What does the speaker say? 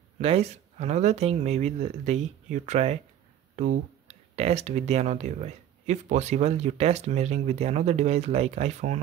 Guys, another thing maybe you try to test with the another device. If possible, you test mirroring with the another device like iPhone.